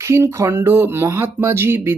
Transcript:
খণ্ড মহাত্মাজি।